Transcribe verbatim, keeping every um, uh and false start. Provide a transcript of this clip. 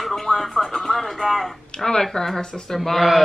I like her and her sister bond.